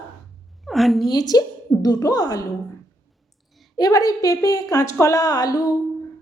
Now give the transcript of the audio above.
আর নিয়েছি দুটো আলু। এবার এই পেঁপে, কাঁচকলা, আলু।